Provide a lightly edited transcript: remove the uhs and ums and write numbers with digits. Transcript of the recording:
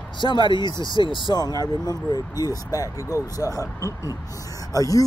Somebody used to sing a song. I remember it years back. It goes, you